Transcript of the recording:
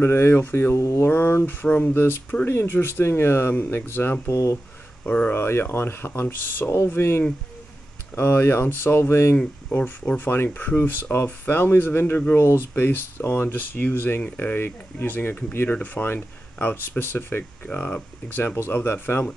Today, hopefully you learned from this pretty interesting example, or on solving or finding proofs of families of integrals based on just using a computer to find out specific examples of that family.